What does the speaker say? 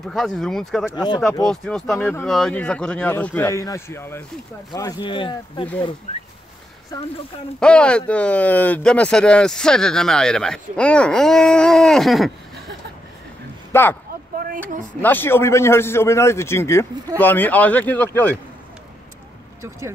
Pochází z Rumunska, tak asi ta pohostinnost tam je v nich zakořeněná trošku jinak. Jináčí, ale vážně výbor. Hele, jdeme sedneme a jedeme. Tak, naši oblíbení herci si objednali tyčinky, planý, ale řekni, co chtěli. Co chtěli?